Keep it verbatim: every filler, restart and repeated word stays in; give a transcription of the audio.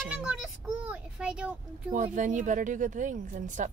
I'm gonna go to school if I don't do it Well, then you again. better do good things and stop.